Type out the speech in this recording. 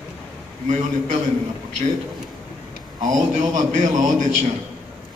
Imaju one pelene na početku, a ovde ova bela odeća.